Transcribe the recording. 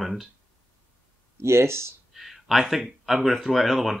Yes. I think I'm going to throw out another one.